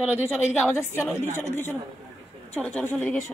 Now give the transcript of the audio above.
চলো এদিকে চলো, এদিকে আওয়াজ আসছে, চলো এদিকে চলো, এদিকে চলো, চলো চলো চলো এদিকে এসো।